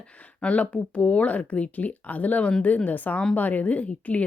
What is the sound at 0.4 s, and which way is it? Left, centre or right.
A woman's voice, left.